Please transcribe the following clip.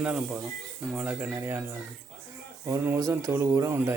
இருந்தாலும் போதும். நம்ம வாழைக்காய் நிறையா இருந்தாலும் ஒரு நிமிஷம் தோல் பூரா உண்டாயிரும்.